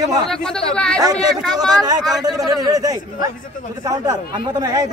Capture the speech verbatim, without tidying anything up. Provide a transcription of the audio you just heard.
Counter আমি কথা।